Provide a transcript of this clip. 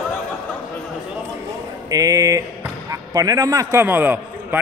Poneros más cómodos.